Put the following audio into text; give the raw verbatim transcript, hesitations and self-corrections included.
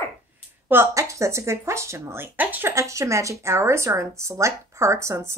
Well, that's a good question, Lily. Extra, extra magic hours are in select parks on